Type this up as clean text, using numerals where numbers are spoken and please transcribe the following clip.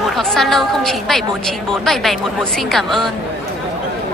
Hoặc Zalo 0974947711. Xin cảm ơn.